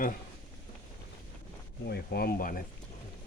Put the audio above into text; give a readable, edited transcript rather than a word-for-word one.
โอ้ยหอมบ่นะ